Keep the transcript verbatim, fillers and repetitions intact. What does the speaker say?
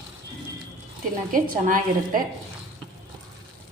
ತಿನ್ನೋಕ್ಕೆ ಚೆನ್ನಾಗಿರುತ್ತೆ.